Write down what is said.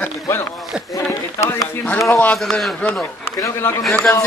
Bueno, estaba diciendo. No lo van a tener en el suelo. Creo que lo ha comentado.